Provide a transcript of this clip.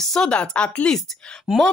So that at least more